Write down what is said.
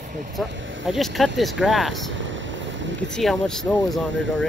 I just cut this grass. You can see how much snow is on it already.